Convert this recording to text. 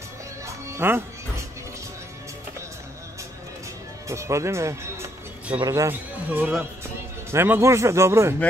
A? Gospodine, dobar dan. Dobar dan. Nema gužve, dobro je.